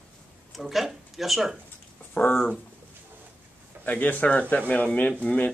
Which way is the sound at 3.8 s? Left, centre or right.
Left.